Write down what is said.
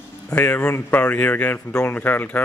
Hey everyone, Barry here again from Donal McArdle Car.